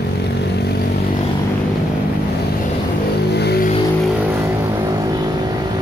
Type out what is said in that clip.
(no speech)